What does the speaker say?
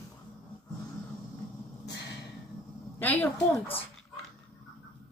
Know your points.